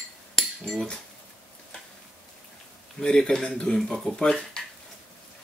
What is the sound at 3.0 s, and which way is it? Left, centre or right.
Speech, centre.